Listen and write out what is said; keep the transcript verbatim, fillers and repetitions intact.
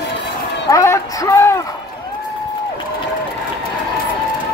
Well done, Trev!